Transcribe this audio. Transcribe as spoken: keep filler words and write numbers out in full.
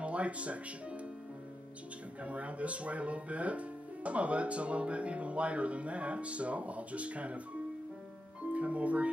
Light section. So it's gonna come around this way a little bit. Some of it's a little bit even lighter than that, so I'll just kind of come over.